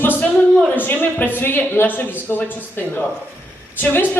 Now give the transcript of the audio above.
В посиленому режимі працює наша військова частина. Так. Чи ви